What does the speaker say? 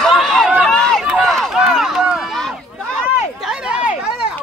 Stay there, stay there.